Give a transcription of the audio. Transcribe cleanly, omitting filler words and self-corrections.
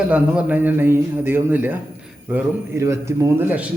അല്ല എന്ന് പറഞ്ഞു കഴിഞ്ഞിട്ടുണ്ടെങ്കിൽ അധികമൊന്നുമില്ല, വെറും 23 ലക്ഷം.